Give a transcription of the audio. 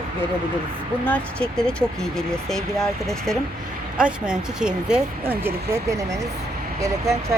Verebiliriz. Bunlar çiçeklere çok iyi geliyor sevgili arkadaşlarım. Açmayan çiçeğinize öncelikle denemeniz gereken çay.